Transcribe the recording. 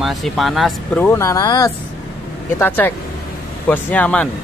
Masih panas bro, nanas. Kita cek bosnya aman.